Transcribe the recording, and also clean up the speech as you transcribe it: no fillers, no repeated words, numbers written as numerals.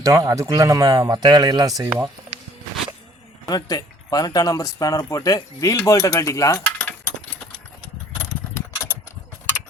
அதுக்குள்ளே நம்ம மற்ற வேலையெல்லாம் செய்வோம். 18ஆம் நம்பர் ஸ்பேனர் போட்டு வீல் போல்ட்டை கழட்டிக்கலாம்.